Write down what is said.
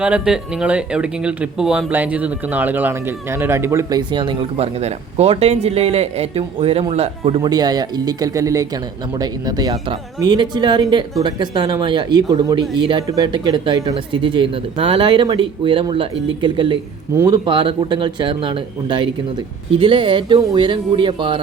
കാലത്ത് നിങ്ങൾ എവിടേക്കെങ്കിലും ട്രിപ്പ് പോകാൻ പ്ലാൻ ചെയ്ത് നിൽക്കുന്ന ആളുകളാണെങ്കിൽ ഞാനൊരു അടിപൊളി പ്ലേസ് ഞാൻ നിങ്ങൾക്ക് പറഞ്ഞു തരാം. കോട്ടയം ജില്ലയിലെ ഏറ്റവും ഉയരമുള്ള കൊടുമുടിയായ ഇല്ലിക്കൽക്കല്ലിലേക്കാണ് നമ്മുടെ ഇന്നത്തെ യാത്ര. മീനച്ചിലാറിന്റെ തുടക്കസ്ഥാനമായ ഈ കൊടുമുടി ഈരാറ്റുപേട്ടയ്ക്കടുത്തായിട്ടാണ് സ്ഥിതി ചെയ്യുന്നത്. 4000 അടി ഉയരമുള്ള ഇല്ലിക്കൽക്കല്ല് 3 പാറക്കൂട്ടങ്ങൾ ചേർന്നാണ് ഉണ്ടായിരിക്കുന്നത്. ഇതിലെ ഏറ്റവും ഉയരം കൂടിയ പാറ